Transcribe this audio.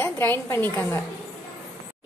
Grind பண்ணிக்கோங்க.